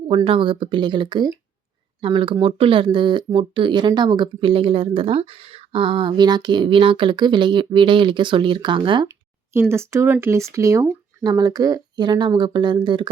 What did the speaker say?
1ஆம் வகுப்பு பிள்ளைகளுக்கு. நம்மளுக்கு மொட்டுலேருந்து மொட்டு 2ஆம் வகுப்பு பிள்ளைகளிருந்து தான் வினாக்களுக்கு விடையளிக்க சொல்லியிருக்காங்க. இந்த ஸ்டூடெண்ட் லிஸ்ட்லேயும் நம்மளுக்கு 2ஆம் வகுப்புலேருந்து இருக்கிற.